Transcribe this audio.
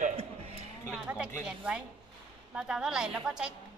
เนี่ยก็จะเขียนไว้ เราจะเอาเท่าไหร่แล้วก็ใช้